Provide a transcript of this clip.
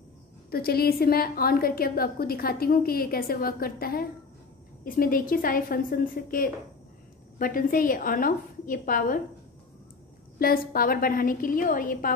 तो चलिए इसे मैं ऑन करके अब आपको दिखाती हूँ कि ये कैसे वर्क करता है। इसमें देखिए सारे फंक्शंस के बटन से ये ऑन ऑफ, ये power plus power बढ़ाने के लिए और ये पावर।